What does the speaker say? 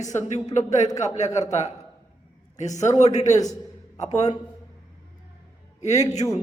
संधी उपलब्ध आहेत का आपल्याकरता, हे सर्व डिटेल्स आपण 1 जून.